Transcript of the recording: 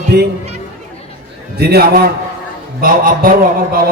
যিনি আমার আব্বারও আমার বাবা।